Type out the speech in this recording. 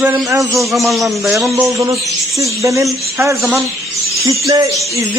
Benim en zor zamanlarımda yanımda oldunuz. Siz benim her zaman kitle izleyici.